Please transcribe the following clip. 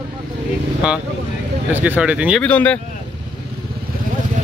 हाँ, इसकी 3.5। ये भी दोंद है।